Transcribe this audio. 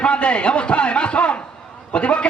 অবস্থায় মাসুম প্রতিপক্ষের।